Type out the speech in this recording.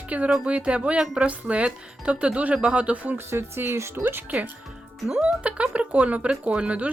Зробити, або як браслет. Тобто дуже багато функцій цієї штучки. Ну, така прикольно, прикольно. Дуже.